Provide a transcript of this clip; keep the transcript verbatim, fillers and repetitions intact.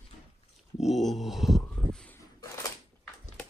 우와.